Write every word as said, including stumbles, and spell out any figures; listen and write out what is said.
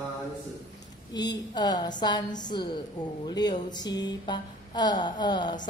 四。一二三四五六七八，二二三。